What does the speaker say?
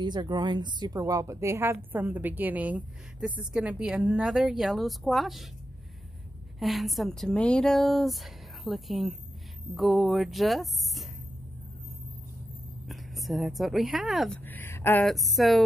These are growing super well, but they had from the beginning. This is going to be another yellow squash and some tomatoes looking gorgeous. So that's what we have. So